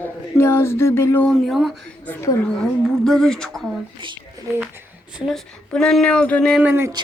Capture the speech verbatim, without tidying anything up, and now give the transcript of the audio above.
Ne yazdığı belli olmuyor ama süper havalı. Burada da çok havalı bir şey görüyorsunuz. Bunun ne olduğunu hemen aç.